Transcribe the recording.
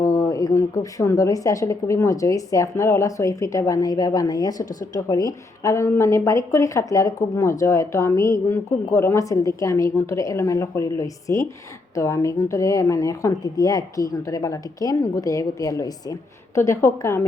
এগুলো খুব সুন্দর হয়েছে, আসলে খুবই মজা হয়েছে। আপনারা ওলা সই পিঠা বানাইবা, বানাইয়া ছোটো ছোটো করি আর মানে বারিক করে খাটলে আর খুব মজা হয়। তো আমি এগুলো খুব গরম আছিল দিকে আমি এগুন তোরে এলোমেলো করে লইছি। তো আমি এগুন তোরে মানে খন্তি দিয়া কি এগুন তোরে বালাটিকে গুটাইয়া গুটাইয়া লইছি। তো দেখো আমি।